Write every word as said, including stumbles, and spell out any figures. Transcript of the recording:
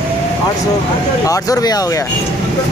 आठ सौ आठ सौ रुपया हो गया।